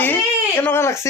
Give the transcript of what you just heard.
কেনেকুৱা লাগছে?